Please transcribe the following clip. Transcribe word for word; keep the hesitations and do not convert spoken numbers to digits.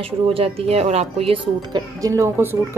शुरू हो जाती है और आपको ये सूट कर, जिन लोगों को सूट।